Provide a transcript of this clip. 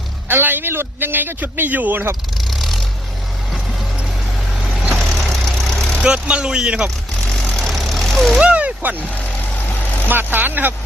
อะไรไม่หลุดยังไงก็ฉุดไม่อยู่นะครับ เกิดมาลุยนะครับ โอ้ย ควัน มาตรฐานนะครับ